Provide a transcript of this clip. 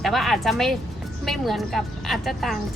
แต่ว่าอาจจะไม่เหมือนกับอาจจะต่าง